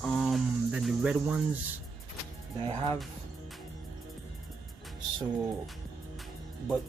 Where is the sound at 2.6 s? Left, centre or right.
Centre.